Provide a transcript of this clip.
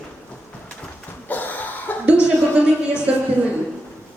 Дуже великий асортимент.